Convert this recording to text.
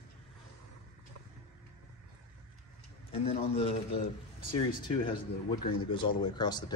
And then on the Series 2, it has the wood grain that goes all the way across the deck.